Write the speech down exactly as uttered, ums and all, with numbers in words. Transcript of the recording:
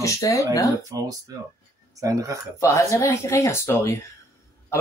Gestellt, ne? Eigene Faust, ja. Seine Rache. War halt eine Rächer-Story.